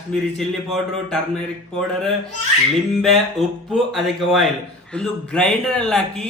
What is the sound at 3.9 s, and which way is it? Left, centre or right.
A man's voice, centre.